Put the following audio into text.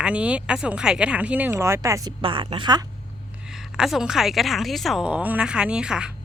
อันนี้อสงไขยกระถางที่180 บาทนะคะ อสงไขยกระถางที่2นะคะนี่ค่ะ